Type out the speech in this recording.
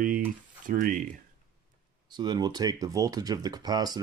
3. So then we'll take the voltage of the capacitor.